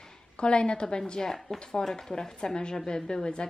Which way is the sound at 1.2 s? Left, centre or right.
Centre.